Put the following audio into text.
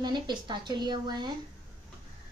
मैंने पिस्ताचियो लिया हुआ है।